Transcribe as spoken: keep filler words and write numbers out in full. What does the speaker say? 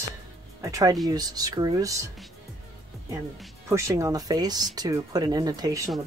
I tried to use screws and pushing on the face to put an indentation on the